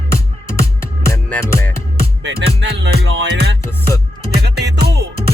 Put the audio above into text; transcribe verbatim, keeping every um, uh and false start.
แน่นๆเลย เบสแน่นๆลอยๆนะ สุด อย่างกะตีตู้